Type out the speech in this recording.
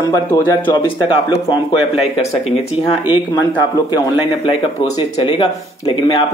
2024 तक आप लोग फॉर्म को अप्लाई कर सकेंगे। जी हाँ, एक मंथ आप लोग के ऑनलाइन अप्लाई का प्रोसेस चलेगा, लेकिन मैं आप